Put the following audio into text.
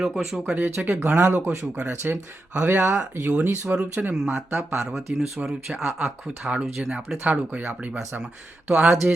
લોકો શું કરીએ છીએ કે ઘણા લોકો શું કરે છે, હવે આ યોની સ્વરૂપ છે ને માતા પાર્વતીનું સ્વરૂપ છે, આ આખું થાળું જેને આપણે થાળું કહીએ આપણી ભાષામાં, તો આ જે